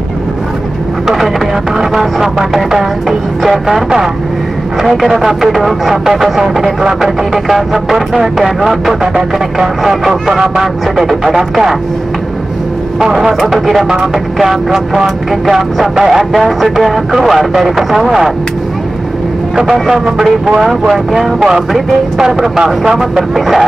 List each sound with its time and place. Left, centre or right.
1.0 s vehicle: centre
1.8 s speech: centre
13.0 s speech: centre
20.2 s speech: right
20.6 s speech: centre
22.2 s speech: centre